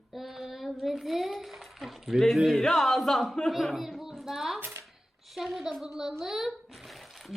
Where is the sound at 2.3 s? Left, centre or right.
Centre.